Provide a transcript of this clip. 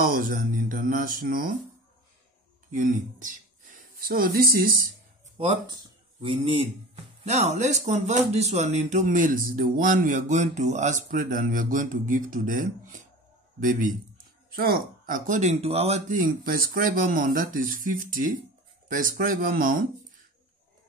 International unit. So this is what we need. Now let's convert this one into mils, the one we are going to aspirate and we are going to give to the baby. So according to our thing, prescribed amount, that is 50, prescribed amount.